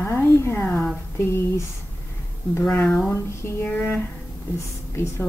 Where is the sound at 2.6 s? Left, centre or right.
Left.